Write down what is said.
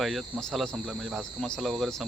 पाहिजेत. मसाला संपला, म्हणजे भाजका मसाला वगैरे.